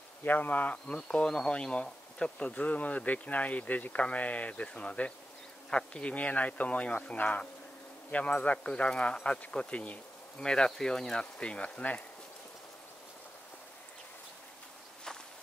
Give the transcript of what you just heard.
山向こうの方にもちょっとズームできないデジカメですのではっきり見えないと思いますが、山桜があちこちに目立つようになっていますね。